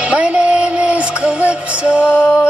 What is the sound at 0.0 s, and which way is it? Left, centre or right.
Music, right.